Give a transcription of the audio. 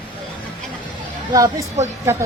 Grabe, sport ka.